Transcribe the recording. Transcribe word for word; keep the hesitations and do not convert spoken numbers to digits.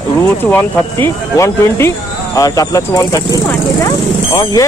রু হচ্ছে one thirty, one twenty, আর কাতলা হচ্ছে ওয়ান থার্টি। আর।